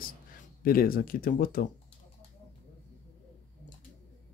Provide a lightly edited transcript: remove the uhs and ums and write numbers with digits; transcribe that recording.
Beleza, aqui tem um botão.